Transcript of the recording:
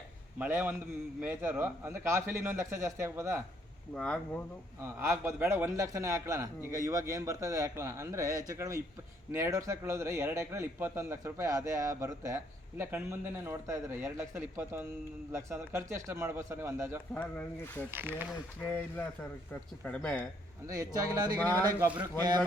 ಮಳೆ ಒಂದು ಮೇಜರು ಅಂದ್ರೆ ಕಾಫಿಲಿ ಇನ್ನೊಂದು ಲಕ್ಷ ಜಾಸ್ತಿ ಆಗ್ಬೋದಾ? ಆಗ್ಬೋದು. ಹಾಂ, ಆಗ್ಬೋದು. ಬೇಡ, 1 ಲಕ್ಷನೇ ಹಾಕ್ಲಣ. ಈಗ ಇವಾಗ ಏನು ಬರ್ತದೆ ಹಾಕ್ಲಣ. ಅಂದರೆ ಹೆಚ್ಚು ಕಡಿಮೆ 2 ವರ್ಷ ಕಳೆದ್ರೆ 2 ಎಕರೆಲಿ 21 ಲಕ್ಷ ರೂಪಾಯಿ ಆದಾಯ ಬರುತ್ತೆ. ಇಲ್ಲ, ಕಣ್ಮುಂದೆನೇ ನೋಡ್ತಾ ಇದ್ರೆ 2 ಲಕ್ಷದಲ್ಲಿ 21 ಲಕ್ಷ ಅಂದ್ರೆ ಖರ್ಚು ಎಷ್ಟು ಮಾಡ್ಬೋದು ಸರ್ ನೀವು ಅಂದಾಜು? ಸರ್, ನನಗೆ ಖರ್ಚು ಏನು ಹೆಚ್ಚಿಗೆ ಇಲ್ಲ ಸರ್, ಖರ್ಚು ಕಡಿಮೆ. ಅಂದ್ರೆ ಹೆಚ್ಚಾಗಿಲ್ಲ ಅಂದ್ರೆ ಈಗ ನೀವೆಲ್ಲ ಗೊಬ್ಬರಕ್ಕೆ.